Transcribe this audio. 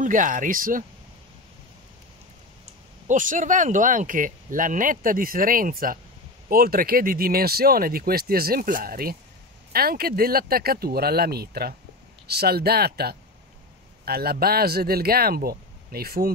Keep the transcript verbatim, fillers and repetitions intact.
Vulgaris, osservando anche la netta differenza, oltre che di dimensione di questi esemplari, anche dell'attaccatura alla mitra, saldata alla base del gambo nei funghi.